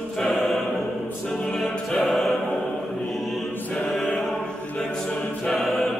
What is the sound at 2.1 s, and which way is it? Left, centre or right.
Choir, centre.